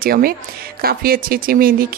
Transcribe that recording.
में काफ़ी अच्छी अच्छी मेहंदी।